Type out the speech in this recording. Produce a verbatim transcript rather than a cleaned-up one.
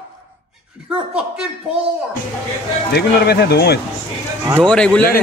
You're fucking poor. Regular वैसे दो हैं। दो रेगुलर।